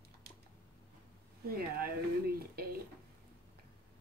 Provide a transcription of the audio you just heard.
Ja, ei.